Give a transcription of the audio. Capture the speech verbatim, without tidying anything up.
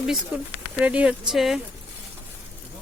Biscuit ready হচ্ছে।